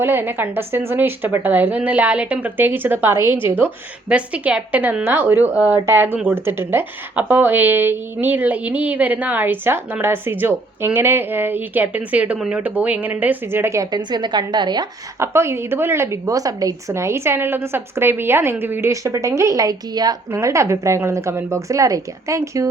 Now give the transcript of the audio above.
തന്നെ കണ്ടസ്റ്റൻസിനും ഇഷ്ടപ്പെട്ടതായിരുന്നു. ഇന്ന് ലാലേട്ടൻ പ്രത്യേകിച്ചത് പറയുകയും ചെയ്തു. ബെസ്റ്റ് ക്യാപ്റ്റൻ എന്ന ഒരു ടാഗും കൊടുത്തിട്ടുണ്ട്. അപ്പോൾ ഇനി വരുന്ന ആഴ്ച നമ്മുടെ സിജോ എങ്ങനെ ഈ ക്യാപ്റ്റൻസി ആയിട്ട് മുന്നോട്ട് പോകും, എങ്ങനെയുണ്ട് സിജോയുടെ ക്യാപ്റ്റൻസി എന്ന് കണ്ടറിയാം. അപ്പോൾ ഇതുപോലുള്ള ബിഗ് ബോസ് അപ്ഡേറ്റ്സിനായി ഈ ചാനലൊന്ന് സബ്സ്ക്രൈബ് ചെയ്യുക. നിങ്ങൾക്ക് വീഡിയോ ഇഷ്ടപ്പെട്ടെങ്കിൽ ലൈക്ക് ചെയ്യുക. നിങ്ങളുടെ അഭിപ്രായങ്ങളൊന്ന് കമൻറ്റ് ബോക്സിൽ അറിയിക്കുക. Thank.